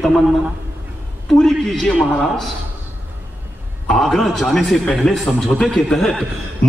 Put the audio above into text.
तमन्ना पूरी कीजिए महाराज। आगरा जाने से पहले समझौते के तहत।